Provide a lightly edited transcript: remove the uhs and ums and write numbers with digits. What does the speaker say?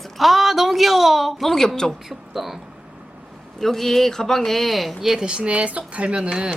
아, 너무 귀여워. 너무 귀엽죠? 귀엽다. 여기 가방에 얘 대신에 쏙 달면은.